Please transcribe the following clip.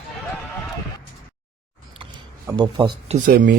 അപ്പോൾ first semi.